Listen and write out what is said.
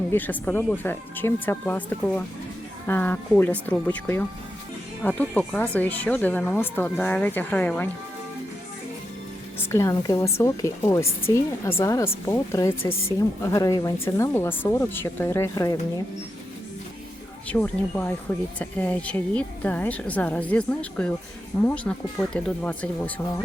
Більше сподобався, чим ця пластикова куля з трубочкою. А тут показує, що 99 гривень. Склянки високі, ось ці зараз по 37 гривень. Ціна була 44 гривні. Чорні байхові чаї теж зараз зі знижкою можна купити до 28.